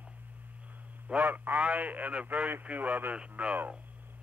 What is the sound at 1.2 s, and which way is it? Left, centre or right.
A man's voice, right.